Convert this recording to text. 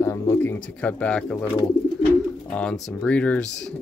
I'm looking to cut back a little on some breeders.